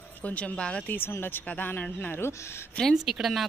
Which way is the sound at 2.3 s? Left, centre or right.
Left.